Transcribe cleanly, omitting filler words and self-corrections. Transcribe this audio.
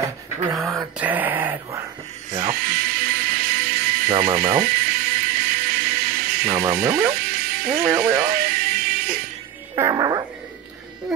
Ron Ted. Meow. Meow, meow, meow. Meow, meow, meow, meow. Meow, meow, meow. Meow, meow, meow.